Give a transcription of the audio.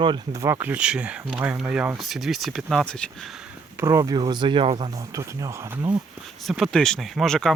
Два ключі маю в наявності. 215 пробігу заявлено тут у нього. Ну, симпатичний. Може, камера.